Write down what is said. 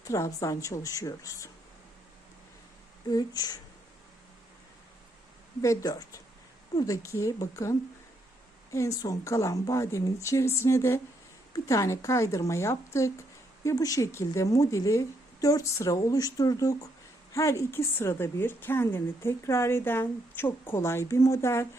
Trabzan çalışıyoruz. 3 ve 4. Buradaki bakın en son kalan bademin içerisine de bir tane kaydırma yaptık ve bu şekilde modeli 4 sıra oluşturduk. Her iki sırada bir kendini tekrar eden çok kolay bir model.